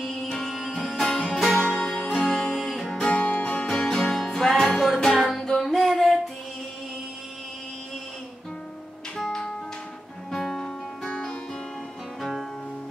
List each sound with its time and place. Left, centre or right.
0.0 s music: centre
0.5 s music: centre
1.6 s music: centre
2.4 s music: centre
2.9 s music: left
3.6 s music: centre
10.3 s music: centre
11.1 s music: centre
12.2 s music: centre